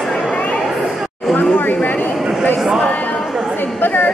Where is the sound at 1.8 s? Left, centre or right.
Left.